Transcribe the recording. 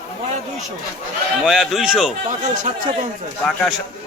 ময়া 200। ময়া 200। পাকাল 750। পাকা।